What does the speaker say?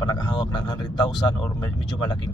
Nakahawak ng 100,000 or medyo malaking.